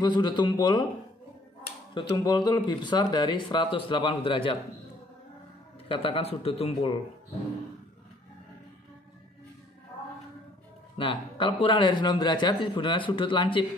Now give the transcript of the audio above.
Sudut tumpul. Sudut tumpul itu lebih besar dari 180 derajat. Dikatakan sudut tumpul. Nah, kalau kurang dari 90 derajat disebut dengan sudut lancip.